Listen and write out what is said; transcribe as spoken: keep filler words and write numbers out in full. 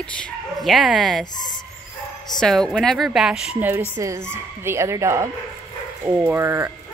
Yes. So whenever Bash notices the other dog or